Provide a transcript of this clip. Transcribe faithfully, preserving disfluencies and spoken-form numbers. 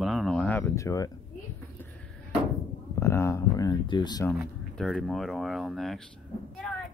But I don't know what happened to it. But uh, we're gonna do some dirty motor oil next.